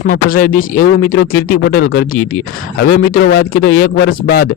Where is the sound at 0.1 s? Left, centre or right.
Left.